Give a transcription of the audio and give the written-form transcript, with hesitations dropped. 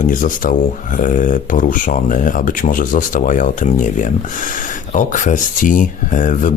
Nie został poruszony, a być może został, a ja o tym nie wiem, o kwestii